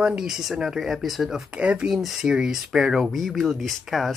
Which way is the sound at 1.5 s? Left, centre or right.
Right.